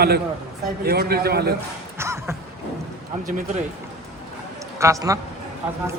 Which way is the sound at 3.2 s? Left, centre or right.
Right.